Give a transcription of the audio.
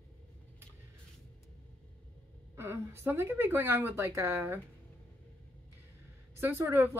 Something could be going on with like some sort of